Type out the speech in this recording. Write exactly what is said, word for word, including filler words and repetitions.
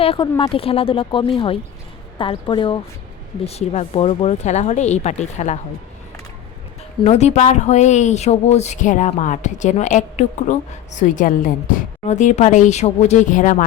এখন মাঠে খেলাধুলা কমই হয়, তারপরেও বেশিরভাগ বড় বড় খেলা হলে এই মাঠে খেলা হয়। নদী পার হয়ে এই সবুজ ঘেরা মাঠ যেন এক টুকরো সুইজারল্যান্ড। নদীর পাড়ে এই সবুজে ঘেরা মাঠ।